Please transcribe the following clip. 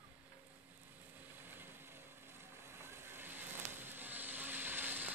(no speech)